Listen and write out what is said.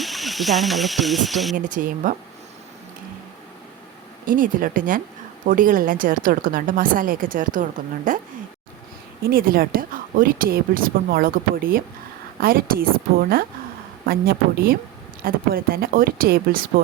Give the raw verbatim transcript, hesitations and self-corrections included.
ഇതാണ് നല്ല ടേസ്റ്റ് ഇങ്ങനെ ചെയ്യുമ്പം. ഇനി ഇതിലോട്ട് ഞാൻ പൊടികളെല്ലാം ചേർത്ത് കൊടുക്കുന്നുണ്ട്, മസാലയൊക്കെ ചേർത്ത് കൊടുക്കുന്നുണ്ട്. ഇനി ഇതിലോട്ട് ഒരു ടേബിൾ സ്പൂൺ മുളക് പൊടിയും അര ടീസ്പൂണ് മഞ്ഞൾപ്പൊടിയും അതുപോലെ തന്നെ ഒരു ടേബിൾ സ്പൂൺ.